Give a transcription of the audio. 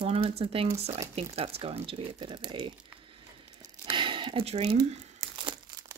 Ornaments and things, so I think that's going to be a bit of a dream.